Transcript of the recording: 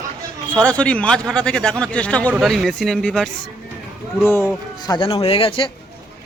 সরাসরি মাছঘাটা থেকে দেখানোর চেষ্টা করবো। Totally machine MV parts পুরো সাজানো হয়ে গেছে।